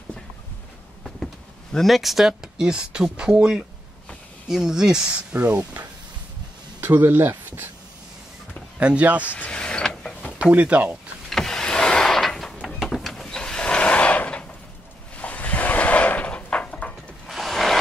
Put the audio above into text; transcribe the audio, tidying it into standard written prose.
The next step is to pull in this rope to the left and just pull it out.